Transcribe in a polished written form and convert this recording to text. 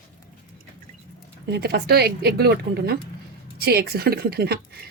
నేనైతే first ఎగ్గులు కొట్టుకుంటున్నా, eggs కొట్టుకుంటున్నా.